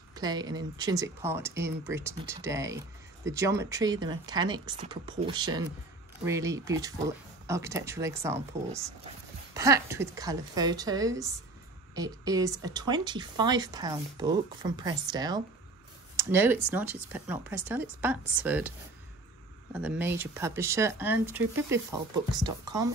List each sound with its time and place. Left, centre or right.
0.1 s a woman's voice: centre
19.7 s a woman's voice: centre